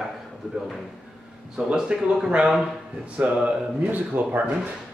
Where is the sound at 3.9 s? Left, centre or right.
Right.